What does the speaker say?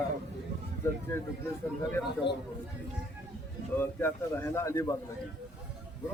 जगचे डुकले सरकारी आमच्याबरोबर होते. ते आता राहायला अलिबागला गेले.